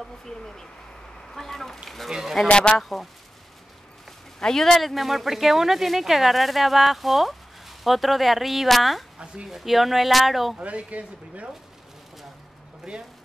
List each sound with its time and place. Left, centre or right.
0.3 s speech: centre
2.0 s speech: centre
2.5 s speech: left
2.8 s speech: centre
4.4 s speech: centre
9.2 s speech: centre
9.5 s speech: centre
10.6 s speech: right
12.9 s speech: centre